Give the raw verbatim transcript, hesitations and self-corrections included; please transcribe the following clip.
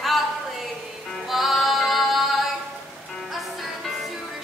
Calculating why a certain suitor.